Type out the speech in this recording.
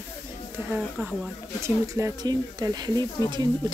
تاع قهوة 230، تاع الحليب 200.